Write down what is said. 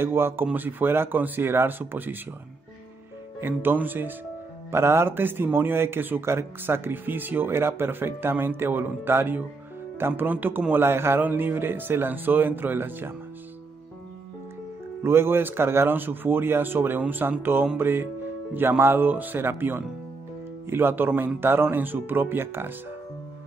Legua como si fuera a considerar su posición. Entonces, para dar testimonio de que su sacrificio era perfectamente voluntario, tan pronto como la dejaron libre, se lanzó dentro de las llamas. Luego descargaron su furia sobre un santo hombre llamado Serapión y lo atormentaron en su propia casa.